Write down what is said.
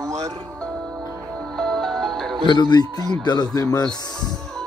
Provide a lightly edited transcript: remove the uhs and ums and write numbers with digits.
Pero distinta a las demás.